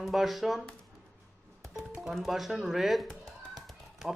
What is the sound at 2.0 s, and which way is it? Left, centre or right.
A man's voice, centre.